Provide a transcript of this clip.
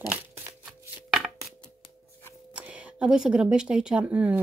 La voi se grăbește aici.